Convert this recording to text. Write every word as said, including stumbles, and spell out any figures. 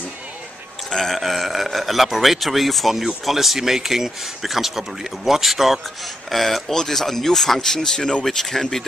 Uh, a laboratory for new policy making, becomes probably a watchdog. Uh, all these are new functions, you know, which can be